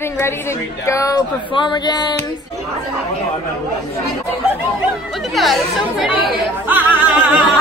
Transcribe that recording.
Getting ready to go perform again. Look at that, it's so pretty.